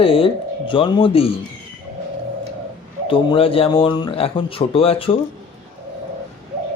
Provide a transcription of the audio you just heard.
জন্মদিন। তোমরা যেমন এখন ছোট আছো।